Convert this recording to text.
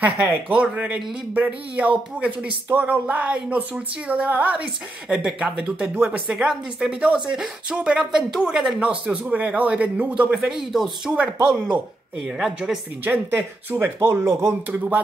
Correre in libreria oppure sugli store online o sul sito della Lavis e beccarvi tutte e due queste grandi strepitose super avventure del nostro supereroe pennuto preferito, Super Pollo, e il raggio restringente Super Pollo contro i pupazzi.